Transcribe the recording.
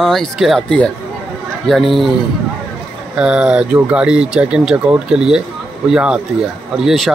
इसके आती है, यानी जो गाड़ी check in checkout के लिए वो यहाँ आती है। और ये।